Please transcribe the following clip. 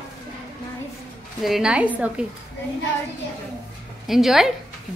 Very nice. Okay. Enjoyed?